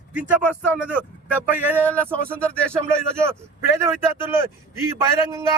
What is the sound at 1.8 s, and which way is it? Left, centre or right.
Speech, centre.